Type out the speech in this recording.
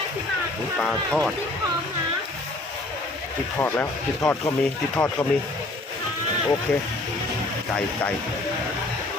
นี่ปลาทอด ที่ทอดแล้วที่ทอดก็มีที่ทอดก็มี โอเค ไก่ไก่